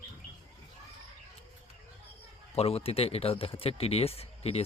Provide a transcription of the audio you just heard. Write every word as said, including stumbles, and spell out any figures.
পরবর্তীতে এটা দেখাচ্ছে টিডিএস। টিডিএস।